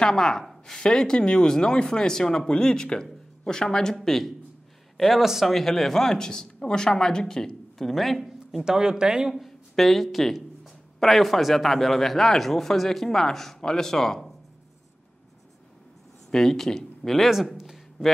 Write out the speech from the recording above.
Chamar fake news não influenciam na política, vou chamar de P. Elas são irrelevantes, eu vou chamar de Q, tudo bem? Então eu tenho P e Q. Para eu fazer a tabela verdade, vou fazer aqui embaixo. Olha só. P e Q, beleza?